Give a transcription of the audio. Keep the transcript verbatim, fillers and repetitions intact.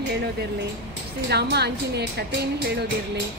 ಹೇಳೋದಿರಲಿ, ಶ್ರೀರಾಮ ಆಂಜನೇಯ ಕಥೆಯನ್ನು ಹೇಳೋದಿರಲಿ.